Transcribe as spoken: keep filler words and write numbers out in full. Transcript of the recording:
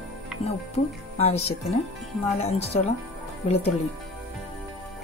പിന്നെ ഉപ്പ് ആവശ്യത്തിന്, നാല് അഞ്ച് ചുള വെളുത്തുള്ളി.